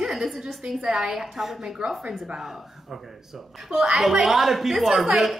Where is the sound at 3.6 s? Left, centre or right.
Centre.